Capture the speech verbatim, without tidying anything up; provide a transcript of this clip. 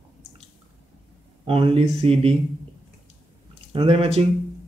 Only C D. Another matching.